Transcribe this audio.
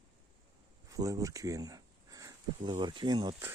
Flavor Queen. Flavor Queen, от.